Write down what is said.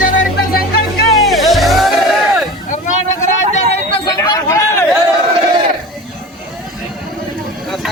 ರೈತ ಸಂಘಕ್ಕೆ, ಕರ್ನಾಟಕ ರಾಜ್ಯ ರೈತ ಸಂಘಕ್ಕೆ.